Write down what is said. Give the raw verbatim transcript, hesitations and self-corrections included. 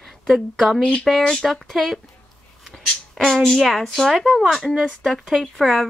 The gummy bear duct tape. And yeah, so I've been wanting this duct tape forever.